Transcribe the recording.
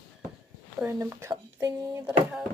Random cup thingy that I have.